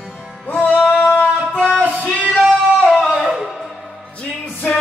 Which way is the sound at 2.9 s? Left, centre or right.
Centre.